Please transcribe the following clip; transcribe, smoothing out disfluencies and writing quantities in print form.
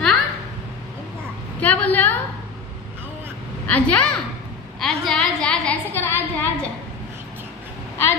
हाँ, क्या बोल रहे हो? आजा आजा आजा आजा, ऐसे कर, आजा आजा।